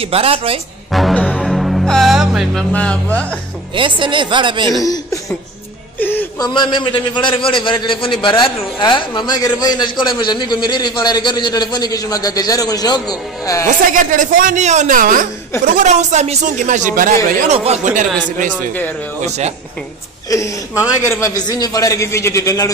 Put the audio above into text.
Barato, hein? Ah, mas mamá, vá. Esse nem vale a pena. Mamá mesmo também falar, vou levar telefone barato. Ah, mamãe quer vir na escola, meus amigos, miriri falar que eu tenho telefone que chama gaguejar com jogo. Ah. Você quer telefone ou não, hein? Procura um Samsung mais barato aí. Eu não vou aguentar com esse preço. Não quero. Poxa. Mamãe quer para vizinho falar que filho de Donald.